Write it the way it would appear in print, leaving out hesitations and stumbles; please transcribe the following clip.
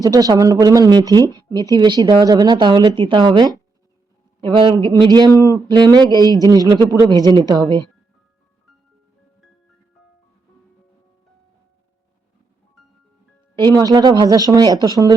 কিছুটা সামান্য পরিমাণ মেথি, মেথি বেশি দেওয়া যাবে না, তাহলে তিতা হবে। এবার মিডিয়াম ফ্লেমে এই জিনিসগুলোকে পুরো ভেজে নিতে হবে। এই মশলাটা ভাজার সময় এত সুন্দর